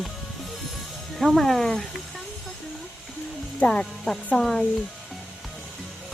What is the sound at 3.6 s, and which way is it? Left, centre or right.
Speech, centre.